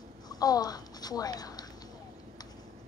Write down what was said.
Oh, 4.